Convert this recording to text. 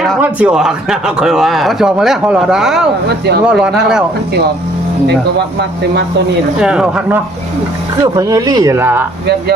มันสิออกนะ ข่อยว่า เขาจอกมาแล้ว พอหลอดแล้ว มันสิออก ว่าหลอดฮักแล้ว มันสิออก แต่ก็ว่ามักแต่มักตัวนี้ล่ะ เออ เราฮักเนาะ คือพญาลี่ล่ะ แบบเดียว